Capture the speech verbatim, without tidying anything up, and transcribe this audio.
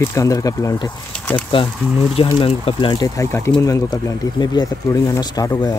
Feet का अंदर का प्लांट है। ये आपका नूरजहान मैंगो का प्लांट है, थाई काटीमन मैंगो का प्लांट है, इसमें भी ऐसा फ्लोरिंग आना स्टार्ट हो गया।